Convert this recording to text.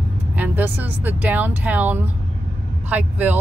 And this is the downtown Pikeville.